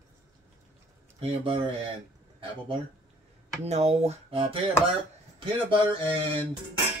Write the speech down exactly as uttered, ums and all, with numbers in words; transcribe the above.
Peanut butter and apple butter? No. Uh, peanut butter, peanut butter and...